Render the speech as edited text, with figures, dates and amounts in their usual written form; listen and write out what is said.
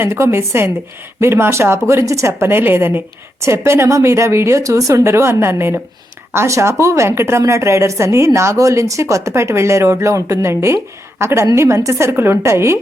ఎందుకో మిస్ అయింది, మీరు మా షాపు గురించి చెప్పనే లేదని. చెప్పానమ్మా, మీరు ఆ వీడియో చూసుండరు అన్నాను నేను. ఆ షాపు వెంకటరమణ ట్రేడర్స్ అని నాగోల్ నుంచి కొత్తపేట వెళ్ళే రోడ్లో ఉంటుందండి. అక్కడ అన్ని మంచి సరుకులు ఉంటాయి.